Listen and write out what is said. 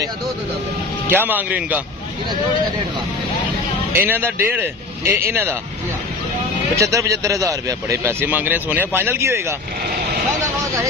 क्या मांग रहे हो इनका? इन्हों का 1.5, इन्हों का 75-75 हज़ार रुपया। बड़े पैसे मांग रहे हैं सोने। फाइनल की होएगा?